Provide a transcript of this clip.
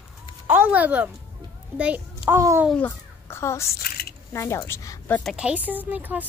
All of them. They all cost $9. But the cases only cost